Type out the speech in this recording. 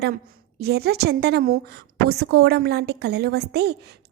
ఎర్ర చందనము పూసుకోవడం లాంటి కలలు వస్తే.